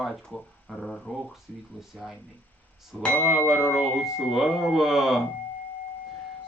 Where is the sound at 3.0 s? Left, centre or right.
Left.